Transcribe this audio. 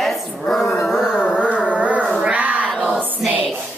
Rattlesnake.